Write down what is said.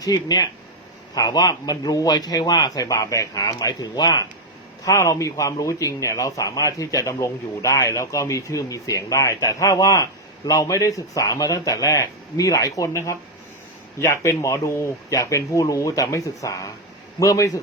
ชีพเนี้ย ถามว่ามันรู้ไว้ใช่ว่าใส่บาแบกหาหมายถึงว่า ถ้าเรามีความรู้จริงเนี่ย เราสามารถที่จะดำรงอยู่ได้ แล้วก็มีชื่อมีเสียงได้ แต่ถ้าว่าเราไม่ได้ศึกษามาตั้งแต่แรกมีหลายคนนะครับ อยากเป็นหมอดู อยากเป็นผู้รู้แต่ไม่ศึกษา เมื่อไม่ศึก